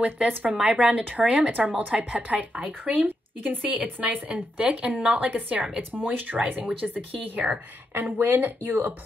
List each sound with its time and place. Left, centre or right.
0.0 s a woman's voice: right
0.7 s a woman's voice: right
4.3 s a woman's voice: right
7.9 s speech: right